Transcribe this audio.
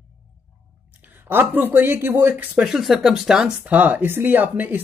आप प्रूव करिए कि वो एक स्पेशल सर्कमस्टांस था, इसलिए आपने इस